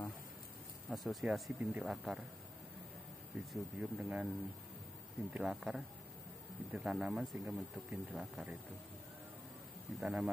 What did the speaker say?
Asosiasi bintil akar, Rhizobium dengan bintil akar, bintil tanaman sehingga bentuk bintil akar itu. Ini tanaman.